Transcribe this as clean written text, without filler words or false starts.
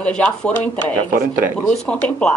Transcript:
Já foram entregues. Já foram entregues. Para os contemplados.